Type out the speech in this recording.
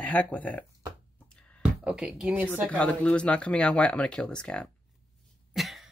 Heck with it. Okay, give me a second. How the glue is not coming out white. I'm going to kill this cat.